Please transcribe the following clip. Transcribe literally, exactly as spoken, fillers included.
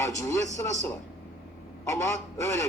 Aciliyet sırası var. Ama öyle.